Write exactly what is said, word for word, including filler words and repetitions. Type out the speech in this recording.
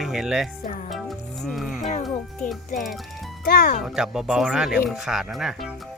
ไม่เห็นเลย สามสี่ห้าหกเจ็ดแปดเก้า เราจับเบาๆนะเดี๋ยวมันขาดนะน่ะ